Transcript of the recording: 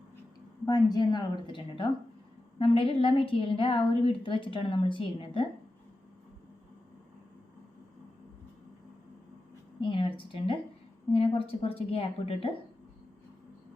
അപ്പോൾ 5 എന്ന അളവെടുത്തിട്ടുണ്ട് കേട്ടോ. നമ്മുടെ കയ്യിലുള്ള മെറ്റീരിയലിന്റെ ആ ഒരു വിടുത്ത് വെച്ചിട്ടാണ് നമ്മൾ ചെയ്യുന്നത്. ഇങ്ങനെ വരച്ചിട്ടുണ്ട്. ഇങ്ങനെ കുറച്ച് കുറച്ച് ഗ്യാപ്പ് ഇട്ടിട്ട്.